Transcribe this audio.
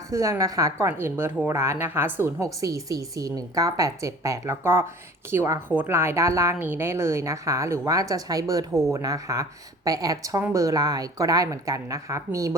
เครื่องนะคะ ก่อนอื่นเบอร์โทรร้านนะคะ 0644419878 แล้วก็ QR code ไลน์ด้านล่างนี้ได้เลยนะคะ หรือว่าจะใช้เบอร์โทรนะคะ ไป add ช่องเบอร์ไลน์ก็ได้เหมือนกันนะคะ มีเบ